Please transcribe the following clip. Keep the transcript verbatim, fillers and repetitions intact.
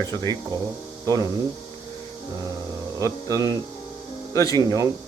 수도 있고 또는 어, 어떤 의식용.